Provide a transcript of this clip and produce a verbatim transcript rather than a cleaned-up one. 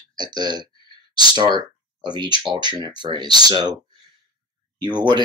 at the start of each alternate phrase. So you would